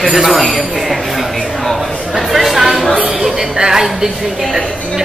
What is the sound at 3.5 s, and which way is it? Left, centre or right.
Speech, right.